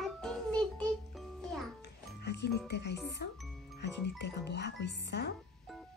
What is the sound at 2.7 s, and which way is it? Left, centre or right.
Speech, left.